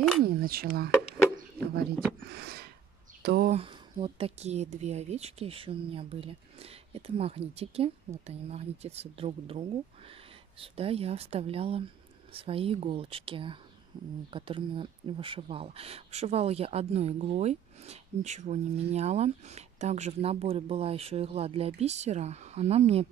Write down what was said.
Начала говорить, то вот такие две овечки еще у меня были. Это магнитики. Вот они магнитятся друг к другу. Сюда я вставляла свои иголочки, которыми вышивала. Вышивала я одной иглой, ничего не меняла. Также в наборе была еще игла для бисера. Она мне